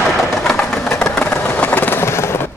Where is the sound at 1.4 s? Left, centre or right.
Left.